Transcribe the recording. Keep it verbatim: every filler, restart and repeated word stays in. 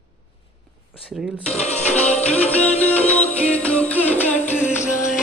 Reels.